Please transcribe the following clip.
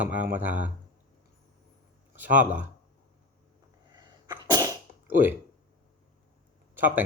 ำอางมาทา ชอบเหรอ อุ้ย ชอบแต่ง